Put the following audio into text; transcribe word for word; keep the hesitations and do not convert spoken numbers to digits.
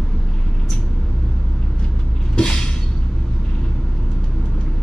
(no speech)